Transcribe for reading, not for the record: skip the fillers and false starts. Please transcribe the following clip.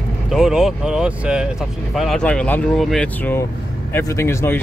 No, it's absolutely fine. I drive a Land Rover, mate, so everything is noisy.